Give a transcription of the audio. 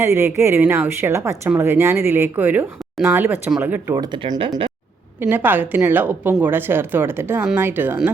അതിലേക്ക് എരിവിന് ആവശ്യമുള്ള പച്ചമുളക് ഞാനിതിലേക്ക് ഒരു 4 പച്ചമുളക് ഇട്ട് കൊടുത്തിട്ടുണ്ട്. പിന്നെ പാകത്തിനുള്ള ഉപ്പും കൂടെ ചേർത്ത് കൊടുത്തിട്ട് നന്നായിട്ട് ഇതൊന്ന്